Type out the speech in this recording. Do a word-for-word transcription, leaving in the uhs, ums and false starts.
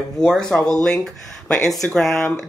Wore. So I will link my Instagram.